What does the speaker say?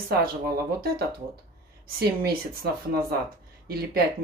Пересаживала вот этот вот 7 месяцев назад или 5.